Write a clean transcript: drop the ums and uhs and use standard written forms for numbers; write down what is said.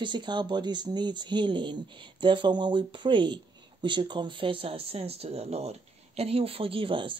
Physical bodies needs healing. Therefore, when we pray, we should confess our sins to the Lord, and He will forgive us.